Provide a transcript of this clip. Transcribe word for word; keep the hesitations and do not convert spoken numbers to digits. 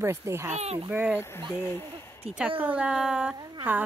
Birthday, happy birthday, Tita Kola.